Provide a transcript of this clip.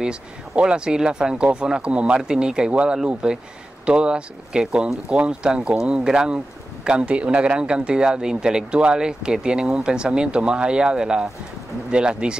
O las islas francófonas como Martinica y Guadalupe, todas que constan con una gran cantidad de intelectuales que tienen un pensamiento más allá de las